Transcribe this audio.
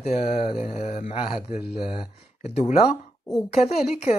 مع هذه الدولة. وكذلك.